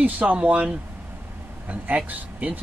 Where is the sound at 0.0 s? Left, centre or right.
Right.